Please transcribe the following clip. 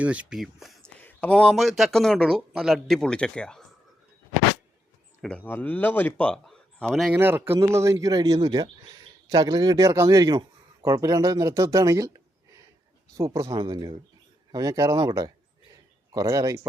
നശിപ്പിക്കും. അപ്പോൾ മാമ്പ ചക്കൊന്ന് കണ്ടോളൂ, നല്ല അടിപൊളി ചക്കയാണ് കേട്ടോ, നല്ല വലിപ്പമാണ്. അവനെങ്ങനെ ഇറക്കുന്നുള്ളത് എനിക്കൊരു ഐഡിയ ഒന്നുമില്ല. ചാക്കിലൊക്കെ കെട്ടി ഇറക്കാമെന്ന് വിചാരിക്കണു. കുഴപ്പമില്ലാണ്ട് നിലത്തെത്തുകയാണെങ്കിൽ സൂപ്പർ സാധനം തന്നെയത്. അപ്പോൾ ഞാൻ കയറാൻ നോക്കട്ടെ, കുറേ കാലമായി.